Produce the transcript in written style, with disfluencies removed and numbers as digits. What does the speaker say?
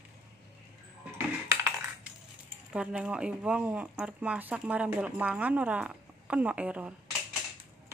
Bar nengoki wong arep masak marang njaluk mangan ora kena error.